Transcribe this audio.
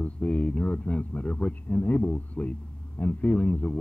The neurotransmitter which enables sleep and feelings of